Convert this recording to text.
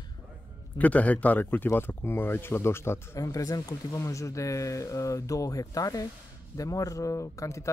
Câte hectare cultivați acum aici la Doștat? În prezent cultivăm în jur de 2 hectare de măr, cantitate.